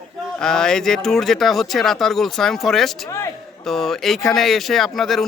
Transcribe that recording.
এই যে ট্যুর যেটা হচ্ছে রাতারগুল সয়েম ফরেস্ট, তো এইখানে এসে আপনাদের।